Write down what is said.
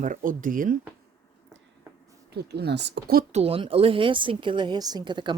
Номер 1. Тут у нас котон, легесеньке, легесенька така.